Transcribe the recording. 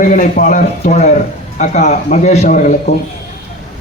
ஒருங்கிணைப்பாளர் தோழர் அக்கா மகேஷ் அவர்களுக்கும்.